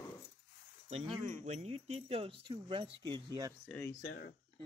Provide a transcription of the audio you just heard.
When you did those two rescues yesterday, sir.